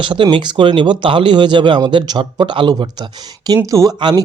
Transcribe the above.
সাথে মিক্স করে নিব, তাহলেই হয়ে যাবে আমাদের ঝটপট আলু ভর্তা। কিন্তু আমি